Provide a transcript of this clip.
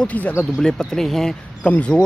बहुत ही ज़्यादा दुबले पतले हैं, कमज़ोर।